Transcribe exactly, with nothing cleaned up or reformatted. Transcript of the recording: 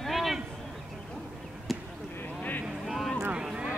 No.